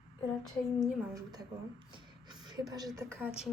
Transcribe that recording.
Raczej nie mam żółtego. Chyba że taka.